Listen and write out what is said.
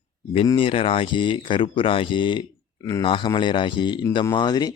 வெண்ணிற ராகி, கருப்பு ராகி, நாகமலை ராகி இந்த மாதிரி.